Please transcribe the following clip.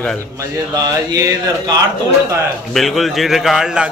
मजेदार, ये रिकॉर्ड तोड़ता है। बिल्कुल जी, रिकॉर्ड।